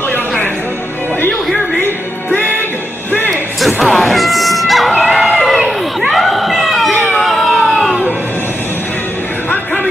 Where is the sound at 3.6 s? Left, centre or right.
Centre.